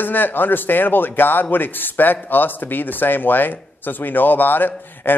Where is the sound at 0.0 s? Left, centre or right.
Left.